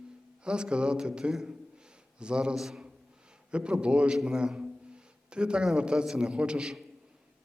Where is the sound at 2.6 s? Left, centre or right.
Centre.